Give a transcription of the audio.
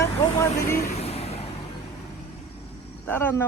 꼬마들이 따라.